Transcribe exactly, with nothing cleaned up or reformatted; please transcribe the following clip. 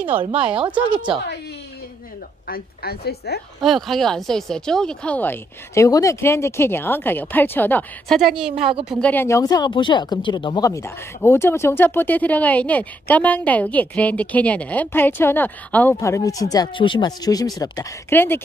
얼마예요? 저기 있죠? 카우아이는 안, 안 써 있어요? 어, 가격 안 써 있어요. 저기 카우아이. 자, 요거는 그랜드 캐년 가격 팔천 원. 사장님하고 분갈이한 영상을 보셔요. 그럼 뒤로 넘어갑니다. 오 점 오 종자포트에 들어가 있는 까망다육이 그랜드 캐년은 팔천 원. 아우, 발음이 진짜 조심, 조심스럽다. 그랜드.